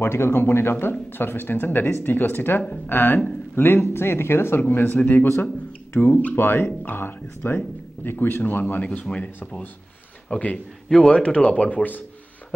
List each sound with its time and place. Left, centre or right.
0.0 s speech: left
4.6 s speech: left
9.1 s speech: centre
10.3 s speech: left
10.9 s speech: centre
11.1 s speech: left